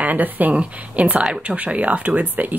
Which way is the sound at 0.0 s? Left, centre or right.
Right.